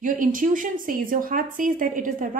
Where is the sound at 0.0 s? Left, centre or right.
Right.